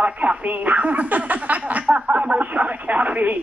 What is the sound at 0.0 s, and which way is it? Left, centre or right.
Speech, right.